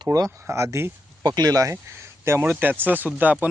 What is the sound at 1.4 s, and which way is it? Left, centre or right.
Speech, right.